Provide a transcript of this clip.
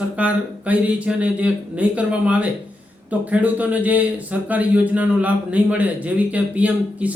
સરકાર કહી રહી છે અને જે નહીં કરવામાં આવે તો ખેડૂતોને જે સરકારી યોજનાનો લાભ નહીં મળે, જેવી કે પીએમ કિસાન.